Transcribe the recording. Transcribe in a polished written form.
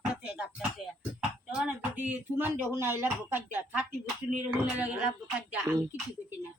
গাছটাতে তখন যদি সুমান হুনাই লাগবো কাজা ছাতি বসুনির হুনা লাগে লাগবো কাজা, আমি কিছু করছি না।